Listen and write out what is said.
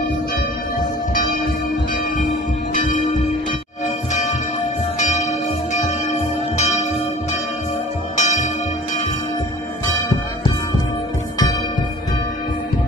(no speech)